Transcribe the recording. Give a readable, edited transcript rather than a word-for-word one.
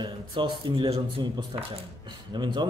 Co z tymi leżącymi postaciami? No więc one